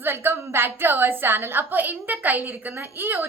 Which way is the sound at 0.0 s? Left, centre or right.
Right.